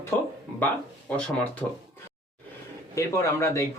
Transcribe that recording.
বা অসমর্থ। এরপর আমরা দেখব।